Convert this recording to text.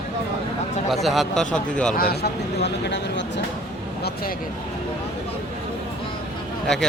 বাচ্চা হাত পা সব দিকে ভালো, তাই না? সব দিক দিয়ে ভালো, গেটাবের বাচ্চা, বাচ্চা একের। একে।